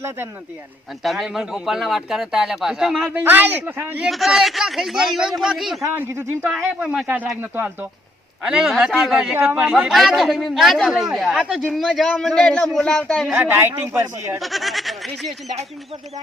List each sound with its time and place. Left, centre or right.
1.0 s speech: centre
3.1 s speech: right
4.1 s speech: centre
5.8 s speech: right
6.7 s speech: right
8.4 s a man's voice: centre
8.9 s speech: centre
9.3 s speech: right
9.7 s speech: centre
11.6 s a man's voice: centre
13.3 s speech: right
13.9 s speech: right
14.3 s speech: centre